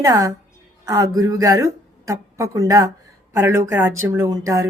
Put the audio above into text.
ఆ గురువు గారు తప్పకుండా పరలోక రాజ్యంలో ఉంటారు.